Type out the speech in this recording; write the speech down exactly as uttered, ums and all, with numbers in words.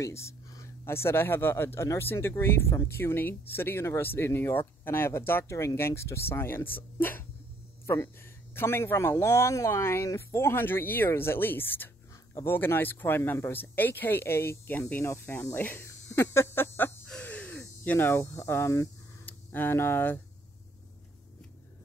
I said I have a, a, a nursing degree from C U N Y, City University of New York, and I have a doctor in gangster science from coming from a long line, four hundred years at least, of organized crime members, A K A Gambino family. You know, um, and uh,